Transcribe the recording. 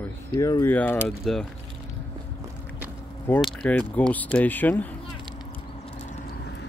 Here we are at the Workrate GO Station.